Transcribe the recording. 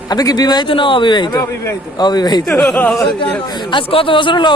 আপনি কি বিবাহিত না অবিবাহিত? অবিবাহিত। আজ কত বছর হলো?